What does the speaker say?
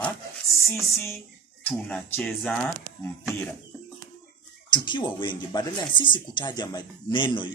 Sisi tunacheza mpira. Tukiwa wengi, badala ya sisi kutaja maneno.